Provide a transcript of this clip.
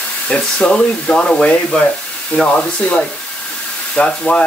It's slowly gone away, but you know, obviously, like, that's why.